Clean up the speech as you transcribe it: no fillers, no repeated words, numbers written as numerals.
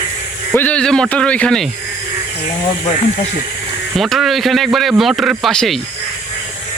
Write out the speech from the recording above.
ওই যে মোটর ওইখানে, মোটরের ওইখানে, একবারে মোটরের পাশেই।